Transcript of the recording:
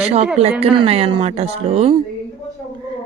Shock లెక్కనున్నాయి అన్నమాట అసలు.